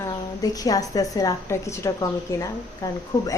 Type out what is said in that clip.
দেখি আস্তে আস্তে রাগটা কিছুটা কমে কিনা, কারণ খুব।